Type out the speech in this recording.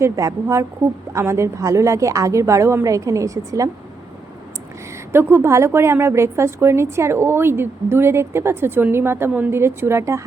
ব্যবহার খুব আমাদের ভালো লাগে। আগের বারেও আমরা এখানে এসেছিলাম। তো খুব ভালো করে আমরা ব্রেকফাস্ট করে নিচ্ছি। আর ওই দূরে দেখতে পাচ্ছ চণ্ডীমাতা মন্দিরের চূড়াটা।